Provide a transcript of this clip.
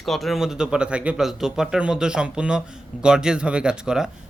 কটনের মধ্যে দোপাট্টা থাকবে, প্লাস দোপাট্টার মধ্যে সম্পূর্ণ গর্জিয়াসভাবে কাজ করা।